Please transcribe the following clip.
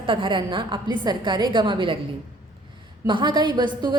सत्ताधाऱ्यांना आपली सरकारे गमवावी लागली. महागाई, वस्तू व.